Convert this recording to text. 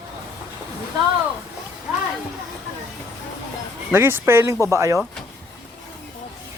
Nag-spelling po ba kayo?